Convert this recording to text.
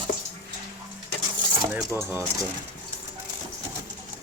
Небагато.